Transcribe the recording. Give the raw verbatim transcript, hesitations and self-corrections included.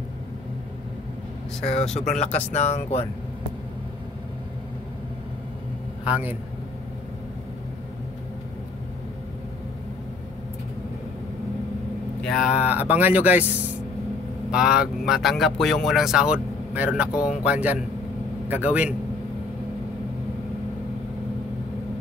So, sobrang lakas ng kuan, hangin. Kaya abangan nyo guys, pag matanggap ko yung unang sahod, mayroon akong kuan dyan gagawin.